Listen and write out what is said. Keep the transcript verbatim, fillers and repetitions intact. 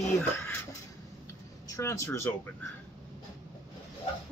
The transfers open.